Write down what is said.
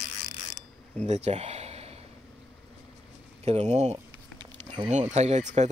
出ちゃう。けどもう大概使えた。